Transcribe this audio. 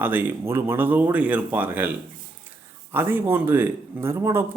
அதை முழு மனதோடு ஏற்பார்கள். அதே போன்று நறுமண.